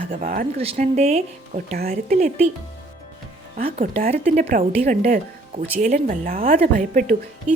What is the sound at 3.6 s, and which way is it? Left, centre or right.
A woman's voice, right.